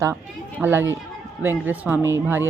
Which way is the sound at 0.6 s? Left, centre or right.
Right.